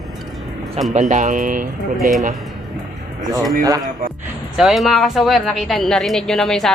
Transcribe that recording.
Saan banda ang problema. So, tara. So ayun mga kasawer, nakita, narinig nyo naman yung sabi.